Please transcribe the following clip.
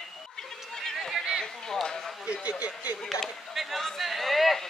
Okey, buka.